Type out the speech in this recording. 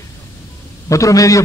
Otro medio.